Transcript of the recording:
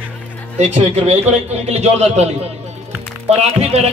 101 रुपया, एक बार इनके लिए जोरदार ताली। और आखिरी।